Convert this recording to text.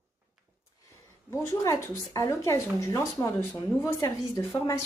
Bonjour à tous. À l'occasion du lancement de son nouveau service de formation